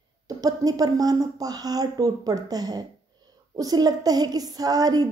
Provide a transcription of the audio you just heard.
तो पत्नी पर मानो पहाड़ टूट पड़ता है। उसे लगता है कि सारी